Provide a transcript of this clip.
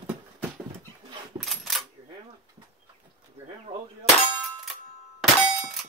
Get your hammer. If your hammer holds you up.